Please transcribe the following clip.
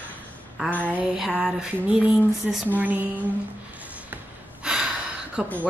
I had a few meetings this morning, a couple